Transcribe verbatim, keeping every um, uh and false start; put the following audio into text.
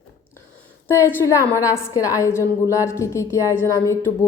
তো এই ছিল আমার আজকের আয়োজনগুলো। আর কি কী কী আয়োজন আমি একটু।